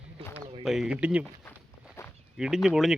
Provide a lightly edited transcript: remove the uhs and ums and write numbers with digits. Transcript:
ഇടിഞ്ഞ് ഇടിഞ്ഞ് പൊളിഞ്ഞ്.